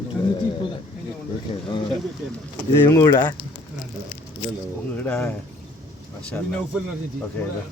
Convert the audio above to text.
இது இவங்க வீடா? உங்க வீடா? மாஷா அல்லாஹ். நௌஃபல். ஓகே.